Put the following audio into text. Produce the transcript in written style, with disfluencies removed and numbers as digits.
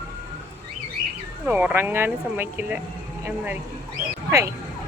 ഉറങ്ങാനും സമ്മതിക്കില്ല എന്നായിരിക്കും. ഹൈ.